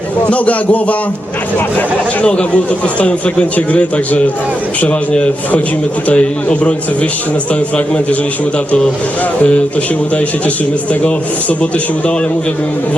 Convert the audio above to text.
Noga, głowa. Noga, było to po stałym fragmencie gry, także przeważnie wchodzimy tutaj obrońcy wyjści na stały fragment. Jeżeli się uda, to się uda i się cieszymy z tego. W sobotę się udało, ale mówię, bym